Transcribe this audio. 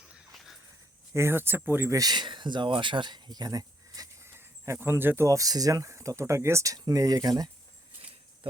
এই হচ্ছে পরিবেশ যাওয়া আসার এখানে। এখন যেহেতু অফ সিজন, ততটা গেস্ট নেই এখানে। তো।